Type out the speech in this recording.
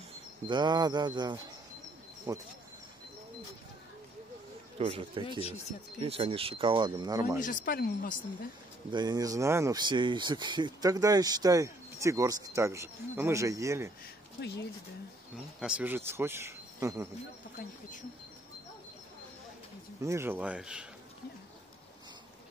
Да. Вот. Тоже такие вот. 65. Видишь, они с шоколадом, нормально. Но они же с пальмовым маслом, да? Да я не знаю, но все... Тогда я считай, Пятигорский также. но Ну, да. Мы же ели. Мы ели, да. Освежиться хочешь? Нет, пока не хочу. Не желаешь. Нет.